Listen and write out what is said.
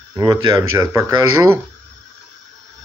Вот я вам сейчас покажу.